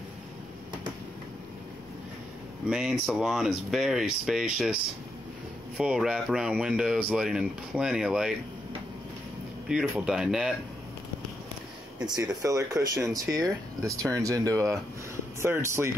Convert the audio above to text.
Main salon is very spacious. Full wraparound windows letting in plenty of light. Beautiful dinette. You can see the filler cushions here. This turns into a third sleeping